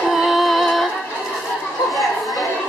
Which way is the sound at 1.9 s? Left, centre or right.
Centre.